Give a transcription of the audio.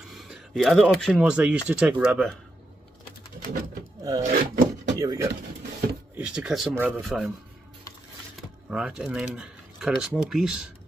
The other option was they used to take rubber. Here we go. Used to cut some rubber foam, right, and then cut a small piece.